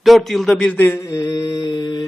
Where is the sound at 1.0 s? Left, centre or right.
Left.